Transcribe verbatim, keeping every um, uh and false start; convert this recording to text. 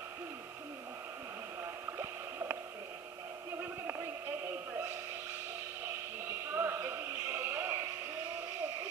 Yeah, we were gonna bring Eggy, but huh, Eggy was all wet.